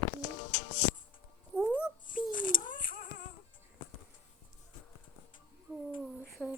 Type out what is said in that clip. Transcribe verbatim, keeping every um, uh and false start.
Whoopee. Oo, şöyle.